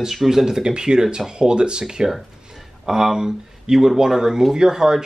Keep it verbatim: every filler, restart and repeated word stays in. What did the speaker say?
Screws into the computer to hold it secure. Um, you would want to remove your hard